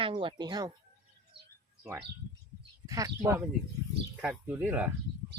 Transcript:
งวดนี้เฮา ห่วย คักบ่ ว่ามันสิคักอยู่นี่ล่ะ